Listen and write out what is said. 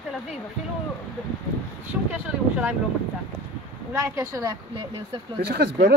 תל אביב, אפילו שום קשר לירושלים לא מצאתי. אולי הקשר ליוסף קלוזר. יש לך הסבר?